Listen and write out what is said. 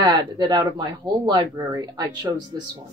That out of my whole library, I chose this one.